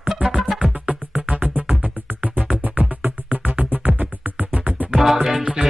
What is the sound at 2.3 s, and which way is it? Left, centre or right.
Music, right.